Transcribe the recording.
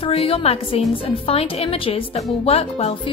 Through your magazines and find images that will work well for